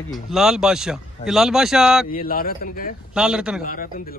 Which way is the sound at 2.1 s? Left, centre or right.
Left.